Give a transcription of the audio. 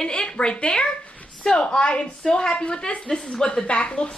In it right there. So I am so happy with this. This is what the back looks